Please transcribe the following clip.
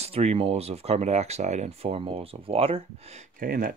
3 moles of carbon dioxide and 4 moles of water. Okay, and that